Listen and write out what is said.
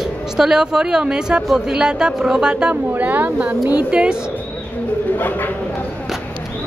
Στο λεωφορείο μέσα ποδήλατα, πρόβατα, μωρά, μαμίτες.